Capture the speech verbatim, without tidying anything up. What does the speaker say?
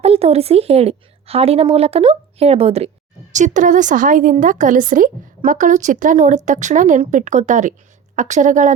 ತೋರಿಸಿ ಹೇಳಿ. ಹಾಡಿನ ಮೂಲಕನೂ ಹೇಳ್ಬೋದ್ರಿ. ಚಿತ್ರದ ಸಹಾಯದಿಂದ ಕಲಿಸ್ರಿ. ಮಕ್ಕಳು ಚಿತ್ರ ನೋಡಿದ ತಕ್ಷಣ ನೆನ್ಪಿಟ್ಕೋತಾರೆ ಅಕ್ಷರಗಳ.